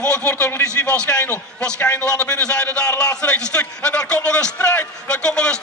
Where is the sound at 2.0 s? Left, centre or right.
Centre.